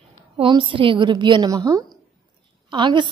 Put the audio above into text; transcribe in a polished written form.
ఓం శ్రీ గురుభ్యో నమః. ఆగస్టు.